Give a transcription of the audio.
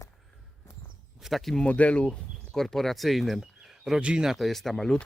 W takim modelu korporacyjnym. Rodzina to jest ta malutka.